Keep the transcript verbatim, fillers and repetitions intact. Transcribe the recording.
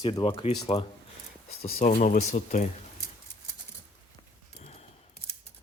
Ці два крісла стосовно висоти.